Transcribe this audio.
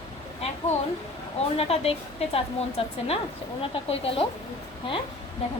এখন ওড়নাটা দেখতে মন চাচ্ছে না, ওড়নাটা কই গেল? হ্যাঁ দেখেন।